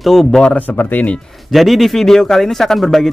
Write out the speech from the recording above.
bor seperti ini. Jadi di video kali ini saya akan berbagi